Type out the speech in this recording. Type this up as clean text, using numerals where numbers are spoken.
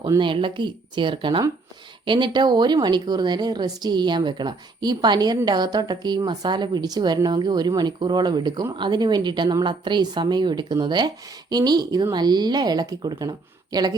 ഒന്ന് ഇളക്കി ചേർക്കണം. എന്നിട്ട് 1 മണിക്കൂർ നേരം റെസ്റ്റ് ചെയ്യാൻ വെക്കണം. ഈ പനീറിന്റെ അകത്തോട്ടൊക്കെ ഈ മസാല പിടിച്ച് വരണമെങ്കിൽ 1 മണിക്കൂറോളം എടുക്കും. അതിന് വേണ്ടിയിട്ടാണ് നമ്മൾ അത്രയും സമയം എടുക്കുന്നത്. ഇനി ഇത് നല്ല ഇളക്കി കൊടുക്കണം. ഇളക്കി.